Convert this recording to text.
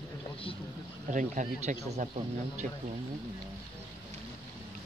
Rękawiczek se zapomniał, ciepło mu.